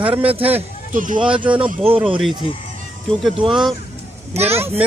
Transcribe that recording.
घर में थे तो दुआ जो है ना बोर हो रही थी, क्योंकि दुआ मेरे।